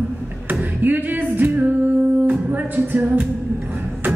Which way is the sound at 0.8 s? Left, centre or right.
Right.